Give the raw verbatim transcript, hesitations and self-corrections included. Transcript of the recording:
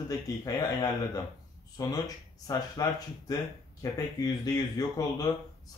Dakikaya ayarladım. Sonuç, saçlar çıktı, kepek yüzde yüz yok oldu.